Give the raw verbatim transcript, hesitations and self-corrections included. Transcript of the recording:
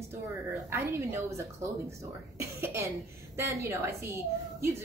Store, or I didn't even know it was a clothing store. And then, you know, I see you've